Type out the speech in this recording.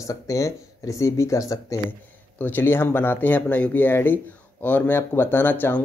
सकते हैं, रिसीव भी कर सकते हैं। तो चलिए हम बनाते हैं अपना UPI ID। और मैं आपको बताना चाहूँगा।